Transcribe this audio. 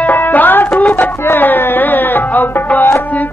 सासू बच्चे अब्बास।